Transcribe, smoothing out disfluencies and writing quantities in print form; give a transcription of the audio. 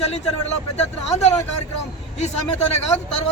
చెల్లించని వేళ పెద్ద ఎత్తున ఆందోళన కార్యక్రమం ఈ సమ్మెతోనే కాదు, తర్వాత.